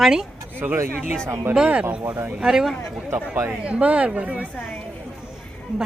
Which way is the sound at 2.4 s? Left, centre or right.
Centre.